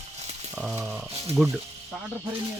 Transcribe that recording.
Good.